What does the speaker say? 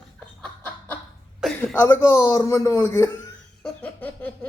അതൊക്കെ ഓർമ്മ ഉണ്ട് മോൾക്ക്.